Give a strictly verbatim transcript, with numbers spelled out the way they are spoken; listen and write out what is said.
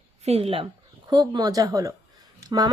ফিরলাম। খুব মজা হলো। মামা।